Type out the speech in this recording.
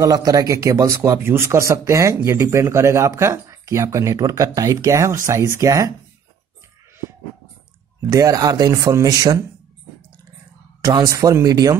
अलग तरह के केबल्स को आप यूज कर सकते हैं। ये डिपेंड करेगा आपका कि आपका नेटवर्क का टाइप क्या है और साइज क्या है। There are the information transfer medium.